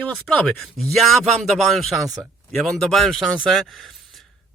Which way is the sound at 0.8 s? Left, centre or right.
Centre.